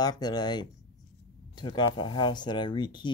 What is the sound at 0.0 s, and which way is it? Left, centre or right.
Speech, centre.